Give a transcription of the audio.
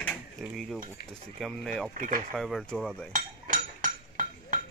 Video করতেছি কেমনে optical fibre জোড়া দেয়।